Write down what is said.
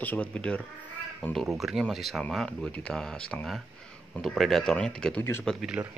Sobat Bediler. Untuk Rugernya masih sama 2,5 juta. Untuk Predatornya 37 Sobat Bediler.